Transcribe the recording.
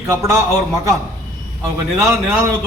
కపడా ఔర్ మకాన్ ఒక నినాదంతో.